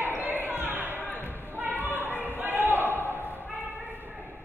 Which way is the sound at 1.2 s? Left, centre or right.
Right.